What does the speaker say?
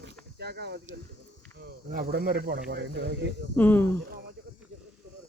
അവിടെ വരെ പോണം കുറേ നോക്കി. ഉം.